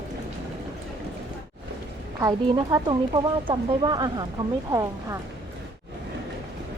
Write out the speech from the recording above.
ขายดีนะคะ ตรงนี้เพราะว่าจำได้ว่าอาหารเขาไม่แพงค่ะ